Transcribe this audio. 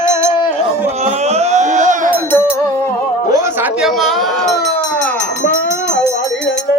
ஓ சாத்தியமா. அம்மா வாடி.